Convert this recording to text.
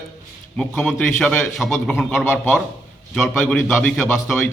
মুখ্যমন্ত্রী হিসাবে শপথ গ্রহণ করবার পর জলপাইগুড়ির দাবিকে বাস্তবায়িত।